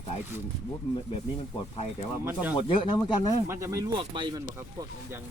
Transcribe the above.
สายทุนแบบนี้มันปลอดภัยแต่ว่ามันก็หมดเยอะนะเหมือนกันนะ มันจะไม่ลวกใบมันหรอครับ พวกอย่าง